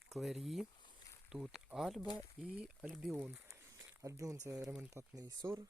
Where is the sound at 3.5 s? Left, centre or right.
Right.